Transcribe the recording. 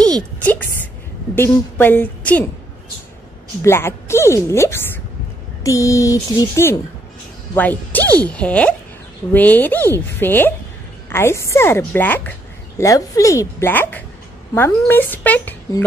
Cheeks, dimple chin, blacky lips, teeth within, whitey hair, very fair, eyes are black, lovely black, mummy's pet.